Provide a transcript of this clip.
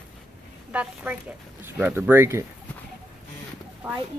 About to break it. She's about to break it. Why?